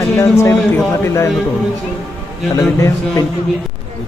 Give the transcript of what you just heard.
എല്ലാ സൈഡും തീർന്നിട്ടില്ല എന്ന് തോന്നുന്നു. പലതിന്റെയും.